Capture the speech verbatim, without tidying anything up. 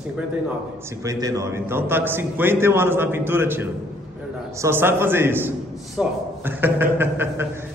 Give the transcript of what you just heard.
cinquenta e nove. cinquenta e nove. Então tá com cinquenta e um anos na pintura, Tino. Verdade. Só sabe fazer isso? Só.